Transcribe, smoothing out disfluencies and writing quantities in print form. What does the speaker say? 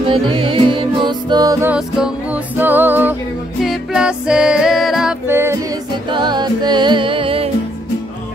Venimos todos con gusto y placer a felicitarte.